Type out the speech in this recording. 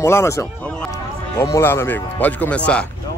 Vamos lá, Marcelo? Vamos lá. Vamos lá, meu amigo. Pode começar.